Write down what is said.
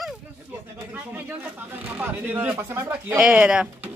Era pra ser mais pra aqui, ó. Era.